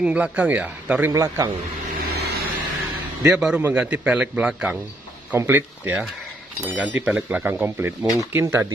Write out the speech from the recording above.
Belakang ya, atau rim belakang. Dia baru mengganti pelek belakang komplit ya, mengganti pelek belakang komplit. Mungkin tadi.